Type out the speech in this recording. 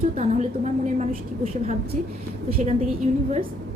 তা নাহলে তোমার মনের মানুষ কি বসে ভাবছে, তো সেখান থেকে ইউনিভার্স।